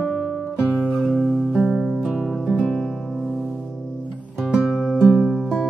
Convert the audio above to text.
(no speech)